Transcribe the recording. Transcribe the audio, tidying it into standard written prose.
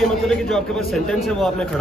ये मतलब है कि जो आपके पास सेंटेंस है वो आपने खड़ा।